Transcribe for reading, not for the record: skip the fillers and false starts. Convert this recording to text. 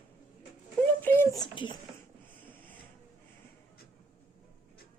Ну, в принципі.